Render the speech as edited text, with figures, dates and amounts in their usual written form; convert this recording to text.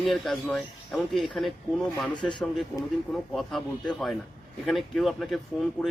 এর কাজ নয়, এমনকি এখানে কোনো মানুষের সঙ্গে কোনোদিন কোনো কথা বলতে হয় না। এখানে কেউ আপনাকে ফোন করে।